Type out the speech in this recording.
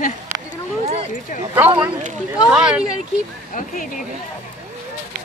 You're gonna lose it. Keep going. Keep going. You gotta keep. Okay, David.